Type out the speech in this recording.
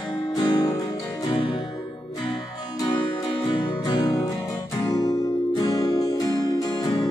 (no speech)